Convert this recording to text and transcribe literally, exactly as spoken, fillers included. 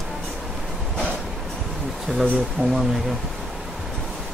ये चला गया कोमा में क्या?